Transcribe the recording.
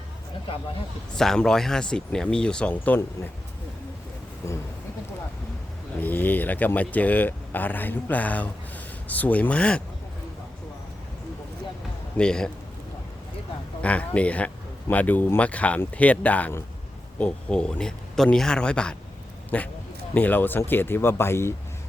นั้น350 350เนี่ยมีอยู่ 2 ต้นนะ นี่เป็นกุหลาบ นี่แล้วก็มาเจออะไรหรือเปล่า สวยมาก นี่ฮะ อ่ะนี่ฮะ มาดูมะขามเทศด่าง โอ้โหเนี่ยต้นนี้ 500 บาทนะนี่เราสังเกตที่ว่าใบ